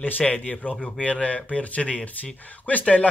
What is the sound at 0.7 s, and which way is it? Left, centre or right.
Speech, centre.